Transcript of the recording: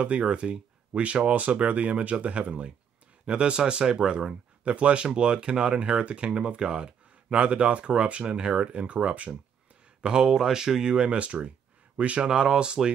Of the earthy, we shall also bear the image of the heavenly. Now this I say, brethren, that flesh and blood cannot inherit the kingdom of God, neither doth corruption inherit incorruption. Behold, I shew you a mystery. We shall not all sleep,